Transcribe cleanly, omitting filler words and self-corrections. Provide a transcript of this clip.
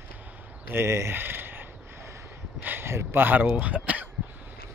El pájaro.